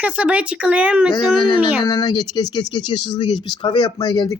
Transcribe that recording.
Kasabaya çıkılıyor Ne, ne, ne, ne, ne, ne, ne, geç geç geç geç geç, hızlı geç. Biz kahve yapmaya geldik.